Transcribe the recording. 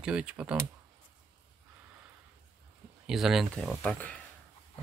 Потом изолентой вот так.